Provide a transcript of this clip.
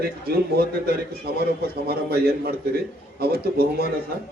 June 30ನೇ ತಾರೀಕು ಸಮಾರೋಪ ಸಮಾರಂಭ ಏನ್ ಮಾಡ್ತೀರಿ, ಅವತ್ತು ಬಹುಮಾನ ಸಹ.